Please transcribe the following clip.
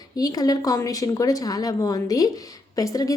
ఈ colour combination కూడా చాలా బాగుంది. పెసర.